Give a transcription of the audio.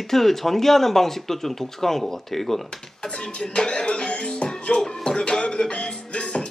비트 전개하는 방식도 좀 독특한 것 같아요, 이거는. Team can never ever lose. Yo, for the verbal abuse, listen.